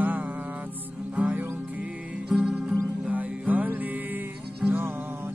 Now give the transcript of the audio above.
Yong ki, dai ali.